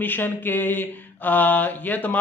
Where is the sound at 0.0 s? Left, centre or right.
Left.